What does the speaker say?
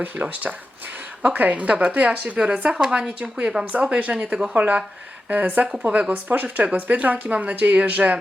Ilościach. Ok, dobra, to ja się biorę za chowanie. Dziękuję Wam za obejrzenie tego haula zakupowego, spożywczego z Biedronki. Mam nadzieję, że